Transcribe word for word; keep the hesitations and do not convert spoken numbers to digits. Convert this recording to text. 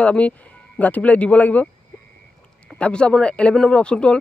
আমি গাঁঠি পেলাই দিব লাগিব। তাৰপিছত আপোনাৰ এলেভেন নম্বৰ অপশ্যনটো হ'ল।